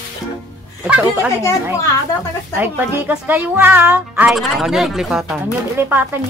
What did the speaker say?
Ay, sao ka, ano? Ay, padikas kayo, ah. Ay, Anyo lipatan. Anyo lipatan.